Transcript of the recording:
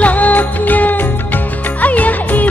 Akhlaknya ayah.